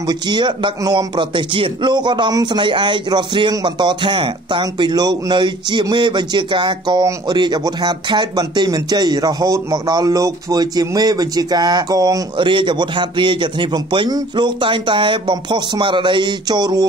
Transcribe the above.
ម្ពុជាដឹកនាំប្រទេសជាតិ។ លោកឧត្តមស្នេហ៍ឯករត់ស្រៀងបន្តថា តាំងពីលោកនៅជាមេបញ្ជាការកងរាជអាវុធហត្ថខេត្តបន្ទាយមានជ័យ រហូតមកដល់លោកធ្វើជាមេបញ្ជាការកងរាជអាវុធហត្ថរាជធានីភ្នំពេញ លោកតែងតែបំផុសស្មារតីចូលរួ